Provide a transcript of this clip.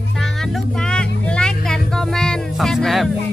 Jangan lupa like dan komen, subscribe.